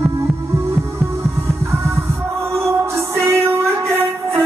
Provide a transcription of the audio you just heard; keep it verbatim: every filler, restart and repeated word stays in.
I hope to see you again.